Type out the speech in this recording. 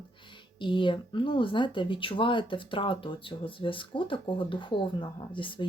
І, ну, знаєте, відчуваєте втрату цього зв'язку такого духовного зі своїм.